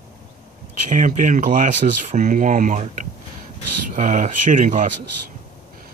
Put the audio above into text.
Champion glasses from Walmart. Shooting glasses.